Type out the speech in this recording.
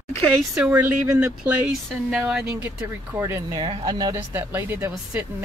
Okay, so we're leaving the place, and no, I didn't get to record in there. I noticed that lady that was sitting